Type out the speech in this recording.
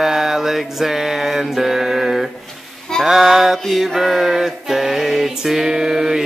Alexander. Happy birthday to